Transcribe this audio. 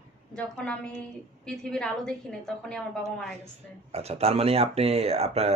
যখন আমি পৃথিবীর আলো দেখিনি তখনই আমার বাবা মারা গেছে। আচ্ছা, তার মানে আপনি আপনার